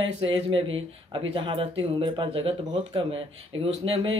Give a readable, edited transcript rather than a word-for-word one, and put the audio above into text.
इस एज में भी अभी जहाँ रहती हूँ मेरे पास जगह तो बहुत कम है, लेकिन उसने में।